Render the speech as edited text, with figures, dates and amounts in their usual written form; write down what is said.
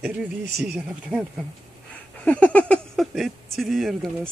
LBC じゃなくて何だかな。HDL だ。